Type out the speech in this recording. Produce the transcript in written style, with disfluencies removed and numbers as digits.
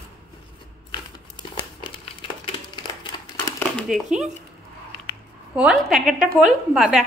দেখি, খোল প্যাকেটটা, খোল বা।